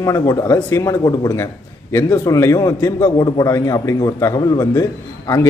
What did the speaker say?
சீமானுக்கு ஓட்டு, அதாவது சீமானுக்கு ஓட்டு போடுங்க, எந்த சூழ்நிலையும் திமுக ஓட்டு போடாதீங்க அப்படிங்கிற ஒரு தகவல் வந்து அங்கே.